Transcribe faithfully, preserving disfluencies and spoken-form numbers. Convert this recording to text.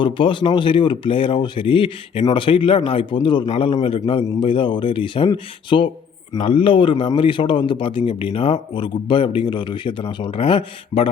ஒரு பர்சனாகவும் சரி, ஒரு பிளேயராகவும் சரி, என்னோட சைடில் நான் இப்போ வந்து ஒரு நல்ல நிலைமையில் இருக்குன்னா அது மும்பை தான் ஒரே ரீசன். ஸோ நல்ல ஒரு மெமரிஸோடு வந்து பார்த்தீங்க அப்படின்னா ஒரு குட் பை அப்படிங்கிற ஒரு விஷயத்தை நான் சொல்கிறேன். பட்.